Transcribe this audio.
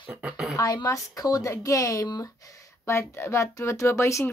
I must code a game, but by using.